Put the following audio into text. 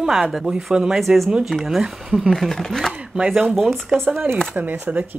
Borrifando mais vezes no dia, né? Mas é um bom descansa-nariz também essa daqui.